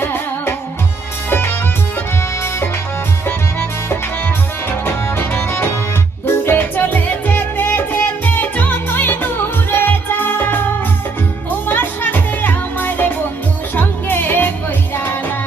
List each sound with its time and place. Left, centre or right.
0.0 s music: left
5.0 s music: left